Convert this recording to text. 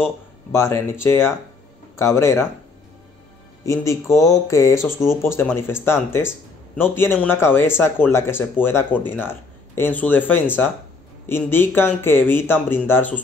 Barrenechea Cabrera indicó que esos grupos de manifestantes no tienen una cabeza con la que se pueda coordinar. En su defensa, indican que evitan brindar sus